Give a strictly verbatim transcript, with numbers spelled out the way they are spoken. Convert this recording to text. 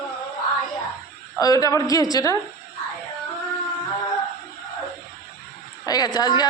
ওটা আবার কি হচ্ছে? ওটা হয়ে গেছে আজকে।